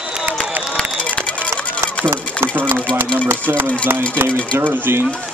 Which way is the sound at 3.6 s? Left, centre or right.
Left.